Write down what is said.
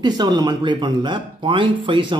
57 multiply பண்ணல, 0.57.